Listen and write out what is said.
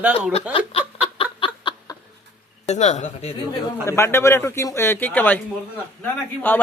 না? বার্থডে বয়রে একটু কেক খাবাই।